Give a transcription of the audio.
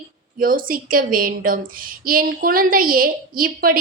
யோசிக்க வேண்டும். என் குழந்தையே, இப்படி.